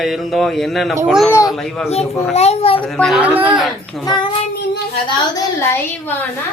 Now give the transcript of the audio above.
இருந்தோம், என்னென்ன பண்ணோம், லைவா வீடியோ போடுறேன். அதாவது லைவ் ஆனா.